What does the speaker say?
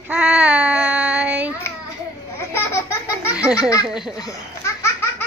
Hi!